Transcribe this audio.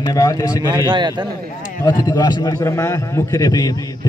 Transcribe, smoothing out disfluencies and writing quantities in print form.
धन्यवाद। यसै गरी अतिथिको आसन गर्ने क्रममा मुख्य रेफ्री।